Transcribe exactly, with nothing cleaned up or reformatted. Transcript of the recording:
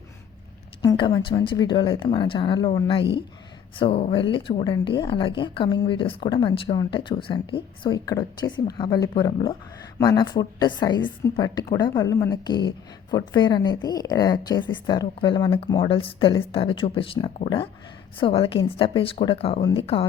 ఇంకా మంచి మంచి వీడియోలు అయితే మన ఛానల్లో ఉన్నాయి. సో వెళ్ళి చూడండి. అలాగే కమింగ్ వీడియోస్ కూడా మంచిగా ఉంటాయి, చూసండి. సో ఇక్కడ వచ్చేసి మహాబలిపురంలో మన ఫుట్ సైజ్ని బట్టి కూడా వాళ్ళు మనకి ఫుట్వేర్ అనేది చేసిస్తారు. ఒకవేళ మనకు మోడల్స్ తెలిస్తే అవి చూపించినా కూడా. సో వాళ్ళకి ఇన్స్టా పేజ్ కూడా ఉంది.